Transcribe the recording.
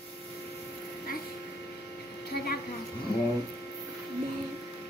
बस थोड़ा खा।